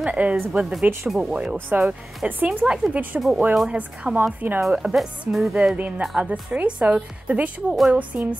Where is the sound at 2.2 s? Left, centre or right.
Right.